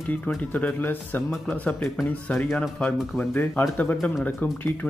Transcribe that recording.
T20 தொடரில் செம்ம கிளாஸாக ப்ளே பண்ணி சரியான ஃபார்முக்கு வந்து அடுத்த வருடம் நடக்கும் T20.